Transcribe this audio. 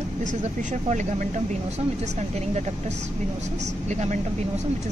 This is the fissure for ligamentum venosum, which is containing the ductus venosus. Ligamentum venosum, which is